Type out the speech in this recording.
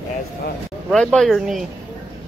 Right by your knee.